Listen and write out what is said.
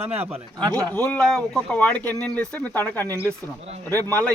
ఊళ్ళో ఒక్కొక్క వాడికి ఎన్ని ఇండ్లు ఇస్తే మీ తనకు అన్ని ఇండ్లు ఇస్తున్నాం. రేపు మళ్ళీ.